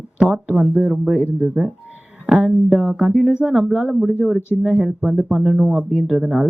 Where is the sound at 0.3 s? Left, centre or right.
Centre.